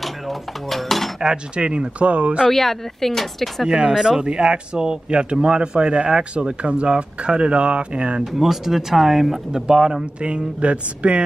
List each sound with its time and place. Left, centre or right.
0.0 s a sound: centre
1.2 s speech: centre
2.5 s speech: centre
3.6 s speech: centre
8.2 s speech: centre
10.2 s speech: right